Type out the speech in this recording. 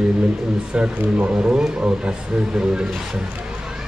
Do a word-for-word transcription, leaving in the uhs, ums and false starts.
Min imsakin ma'ruf atau tasrihin bi ihsan.